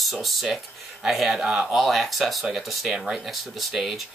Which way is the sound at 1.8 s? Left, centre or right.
Centre.